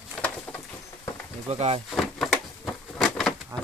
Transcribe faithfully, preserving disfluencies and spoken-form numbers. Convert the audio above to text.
हे बघा.